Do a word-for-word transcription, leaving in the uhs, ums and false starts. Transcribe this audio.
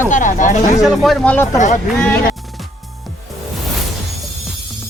శ్రీశైలం పోయి మళ్ళీ వస్తారు.